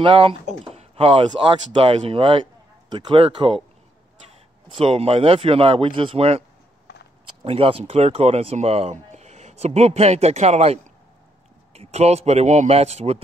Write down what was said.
Now, how it's oxidizing, right? The Clearcoat. So my nephew and I, we just went and got some Clearcoat and some blue paint that kind of like close, but it won't match with